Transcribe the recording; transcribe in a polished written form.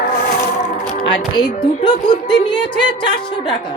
আর এই দুটো কুর্তি নিয়েছে 400 টাকা।